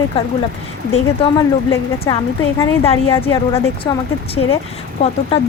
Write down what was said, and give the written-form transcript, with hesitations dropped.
কাঠগোলাপ। দেখে তো আমার লোভ লেগে গেছে। আমি তো এখানেই দাঁড়িয়ে আছি, আর ওরা দেখছো আমাকে ছেড়ে কতটা।